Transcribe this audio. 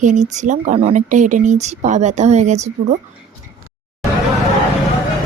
খেয়ে নিচ্ছিলাম, কারণ অনেকটা হেঁটে নিয়েছি, পা ব্যথা হয়ে গেছে পুরো।